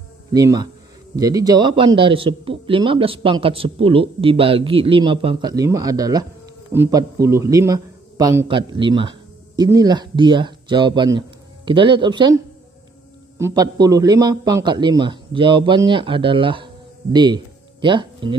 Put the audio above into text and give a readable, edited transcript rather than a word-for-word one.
5. Jadi jawaban dari 15 pangkat 10 dibagi 5 pangkat 5 adalah 45 pangkat 5. Inilah dia jawabannya. Kita lihat option 45 pangkat 5. Jawabannya adalah D. Ya, ini.